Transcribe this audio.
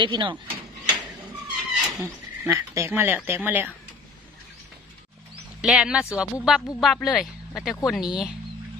พี่น้อง นะ แตกมาแล้ว แตกมาแล้ว แล่นมาสวบบุบบับบุบบับเลย ว่าแต่คนหนี